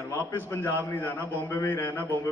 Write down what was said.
वापस पंजाब नहीं जाना, बॉम्बे में ही रहना, बॉम्बे।